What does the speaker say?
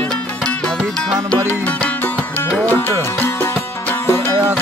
نوید خان مری موٹ اور ایاز۔